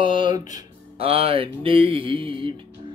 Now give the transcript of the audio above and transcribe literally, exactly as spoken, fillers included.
I need.